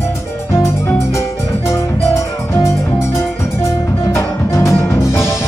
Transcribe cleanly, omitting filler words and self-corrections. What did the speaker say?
(no speech)